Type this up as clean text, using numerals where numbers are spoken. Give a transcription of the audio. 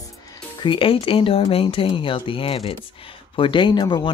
Create and or maintain healthy habits. For day number